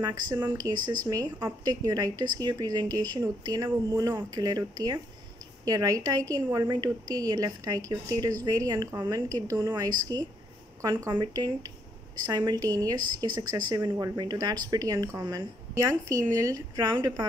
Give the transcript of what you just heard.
Maximum cases में optic neuritis की जो प्रेजेंटेशन होती है ना, वो मोनोऑक्यूलर होती है, या राइट I की इन्वॉल्वमेंट होती है या लेफ्ट आई की होती है। It is very uncommon कि दोनों आइज़ की कॉन्कॉमिटेंट, साइमल्टेनियस या सक्सेसिव इन्वॉल्वमेंट हो। That's pretty uncommon. Young female round about.